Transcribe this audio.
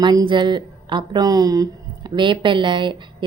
மஞ்சள், அப்புறம் வேப்பிலை.